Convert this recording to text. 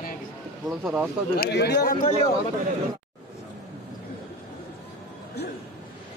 थोड़ा सा रास्ता दे। वीडियो।